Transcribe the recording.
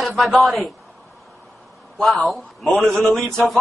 Of my body. Wow. Mona's in the lead so far.